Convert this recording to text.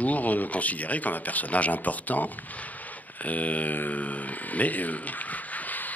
Considéré comme un personnage important, mais.